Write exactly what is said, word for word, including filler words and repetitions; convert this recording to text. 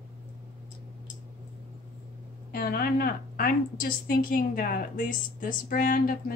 And I'm not, I'm just thinking that at least this brand of